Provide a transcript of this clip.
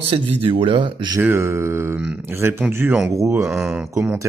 Cette vidéo-là, j'ai répondu en gros à un commentaire.